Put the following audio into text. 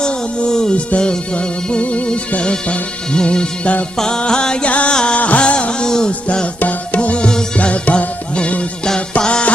Mustafa Mustafa Mustafa ya Mustafa Mustafa Mustafa.